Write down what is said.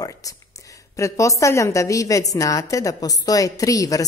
Pretpostavljam da vi već znate da postoje tri vrste.